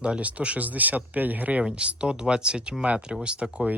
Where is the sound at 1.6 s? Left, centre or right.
Right.